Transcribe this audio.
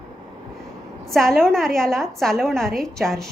चालवणाऱ्याला चालवणारे चार.